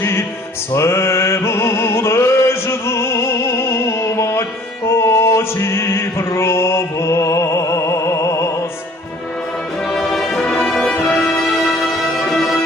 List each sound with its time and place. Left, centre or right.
0.7 s music: left
9.9 s music: centre